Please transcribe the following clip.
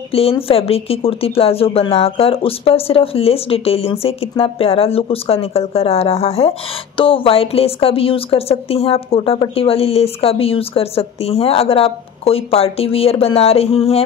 Plane fabric की kurti palazzo बनाकर उस पर सिर्फ लेस डिटेलिंग से कितना प्यारा लुक उसका निकल कर आ रहा है। तो वाइट लेस का भी यूज़ कर सकती हैं आप, गोटा पट्टी वाली लेस का भी यूज़ कर सकती हैं। अगर आप कोई पार्टी वियर बना रही हैं।